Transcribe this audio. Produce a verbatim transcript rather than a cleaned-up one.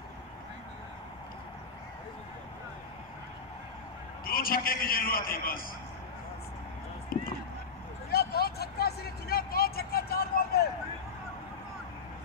दो छक्के की जरूरत है बस। दो छक्का सिर्फ, दो छक्का चार बॉल में।